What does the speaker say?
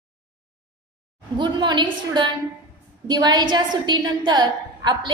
Good morning student. दिवाळीच्या सुट्टीनंतर आपले.